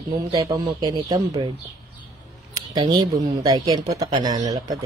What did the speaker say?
Mumunta ya pa mu keni itang bird. Itang ibun, mumunta ya keni, pota kanan na la pa.